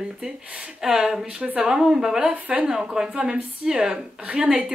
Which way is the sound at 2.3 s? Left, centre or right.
Right.